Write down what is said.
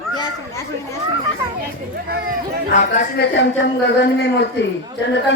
आकाश में चमचम, गगन में मोती, चंद्रकांत.